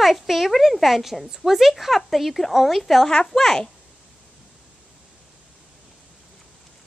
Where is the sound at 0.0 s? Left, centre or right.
Centre.